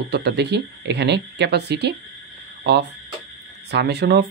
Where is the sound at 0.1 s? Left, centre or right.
Right.